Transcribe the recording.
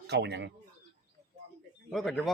เก้าหยัง มันก็จะว่า